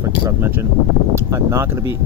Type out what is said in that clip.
I forgot to mention, I'm not going to be